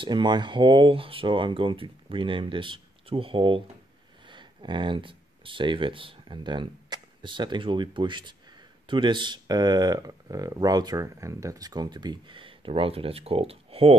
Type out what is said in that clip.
In my hall, so I'm going to rename this to hall and save it, and then the settings will be pushed to this router, and that is going to be the router that's called hall.